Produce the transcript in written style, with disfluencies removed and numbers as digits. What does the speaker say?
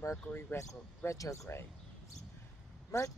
Mercury retrograde.